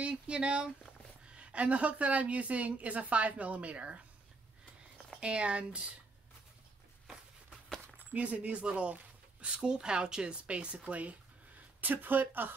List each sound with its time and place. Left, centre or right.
0.0 s a woman's voice: right
5.2 s a woman's voice: right
8.0 s a woman's voice: right
11.8 s speech: right